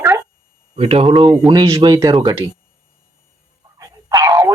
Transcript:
ওইটা হলো 19/13 কাঠি।